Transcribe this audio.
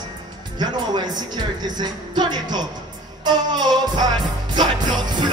You know why security say, turn it up. Oh, God, God love.